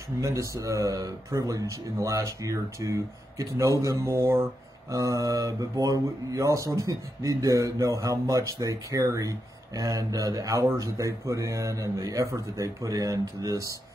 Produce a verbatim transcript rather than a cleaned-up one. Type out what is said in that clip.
Tremendous uh, privilege in the last year to get to know them more. Uh, but boy, you also need to know how much they carry and uh, the hours that they put in and the effort that they put into this.